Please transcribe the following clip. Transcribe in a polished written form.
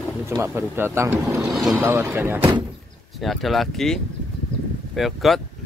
Ini cuma baru datang, belum tahu harganya. Sini ada lagi Peugeot.